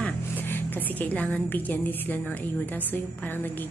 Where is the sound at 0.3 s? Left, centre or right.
Left.